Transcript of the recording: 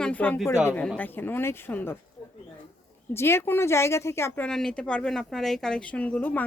Confirm করে দিবেন। দেখেন অনেক সুন্দর, যে কোনো জায়গা থেকে আপনারা নিতে পারবেন আপনারা এই কালেকশনগুলো।